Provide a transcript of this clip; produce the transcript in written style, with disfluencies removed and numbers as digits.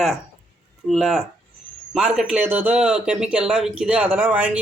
ஃபுல்லாக மார்க்கெட்டில் ஏதோ கெமிக்கல்லாம் விற்கிது, அதெல்லாம் வாங்கி.